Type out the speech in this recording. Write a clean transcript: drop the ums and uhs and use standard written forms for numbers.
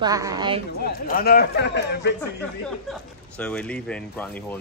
Bye. I know, a bit too easy. So we're leaving Grantley Hall.